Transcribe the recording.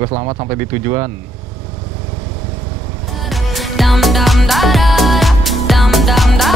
Selamat sampai di tujuan. Dum dum da da dum dum da.